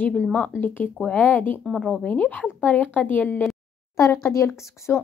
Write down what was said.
الماء اللي كيكون عادي من روبيني، بحال الطريقة ديال الكسكسو.